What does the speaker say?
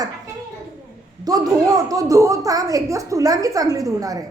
आता मी हिला धुणार. तो धु, तो धु, थांब, एक दिवस तुला मी चांगली धुणार आहे.